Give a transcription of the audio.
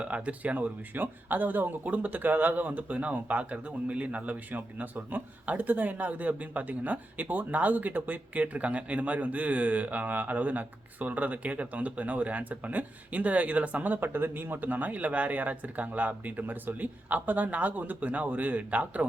அதிர்ச்சியான ஒரு விஷயம். அதாவது அவங்க குடும்பத்துக்காக வந்து பார்த்தீங்கன்னா அவன் பார்க்கறது உண்மையிலேயே நல்ல விஷயம் அப்படின்னு தான் சொல்லணும். அடுத்ததான் என்ன ஆகுது அப்படின்னு பார்த்தீங்கன்னா, இப்போ நாகு கிட்ட போய் கேட்டிருக்காங்க. இந்த மாதிரி வந்து அதாவது நான் சொல்றதை கேட்கறத வந்து பார்த்தீங்கன்னா ஒரு ஆன்சர் பண்ணு. இதில் சம்மந்தப்பட்டது நீ மட்டும் தானா இல்லை வேற யாராச்சும் இருக்காங்களா அப்படின்ற மாதிரி சொல்லி, அப்பதான் நாகு வந்து பார்த்தீங்கன்னா ஒரு டாக்டரை.